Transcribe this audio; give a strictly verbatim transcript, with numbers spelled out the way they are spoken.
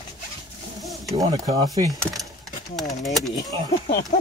Do you want a coffee? Uh, maybe.